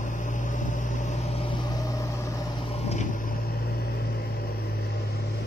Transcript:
(no speech)